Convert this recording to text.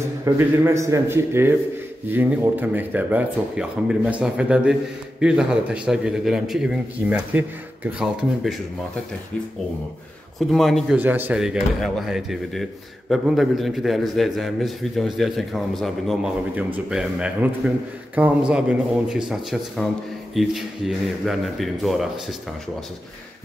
Və bildirmək istəyirəm ki, ev yeni orta məktəbə çox yaxın bir məsafədədir. Bir daha da təkrar qeyd edirəm ki, evin qiyməti 46.500 manata təklif olunur. Xudmani, gözəl, səliqəli, əla həyət evidir. Və bunu da bildirim ki, dəyərli izləyicilərimiz, videonu izləyərkən kanalımıza abunə olmağı, videomuzu bəyənməyi unutmayın. Kanalımıza abunə olun ki, satışa çıxan ilk yeni evlərlə birinci olaraq siz tanış olasınız.